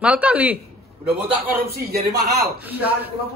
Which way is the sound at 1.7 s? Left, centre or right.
Right.